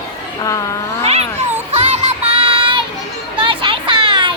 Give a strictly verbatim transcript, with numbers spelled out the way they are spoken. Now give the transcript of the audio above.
อ๋อ และหนูเคยระบาย โดยใช้ทราย